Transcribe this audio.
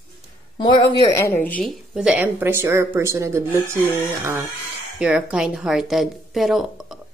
More of your energy. With the Empress, you're a person na good looking, you're kind-hearted. Pero,